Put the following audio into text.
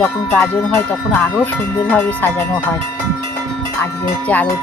যখন গাজন হয় তখন আরও সুন্দরভাবে সাজানো হয়। আজকে হচ্ছে আরতি।